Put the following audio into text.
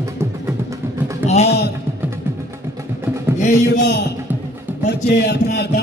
और ये युवा बच्चे अपना दम।